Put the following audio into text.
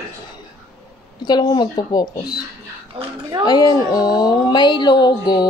Hindi ko alam kung magpo-focus. Ayan, oh. May logo.